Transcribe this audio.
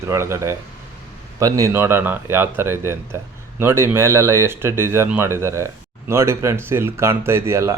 ಇದ್ರೊಳಗಡೆ. ಬನ್ನಿ ನೋಡೋಣ ಯಾವ ಥರ ಇದೆ ಅಂತ. ನೋಡಿ, ಮೇಲೆಲ್ಲ ಎಷ್ಟು ಡಿಸೈನ್ ಮಾಡಿದ್ದಾರೆ ನೋಡಿ ಫ್ರೆಂಡ್ಸ್. ಇಲ್ಲಿ ಕಾಣ್ತಾ ಇದೆಯಲ್ಲ.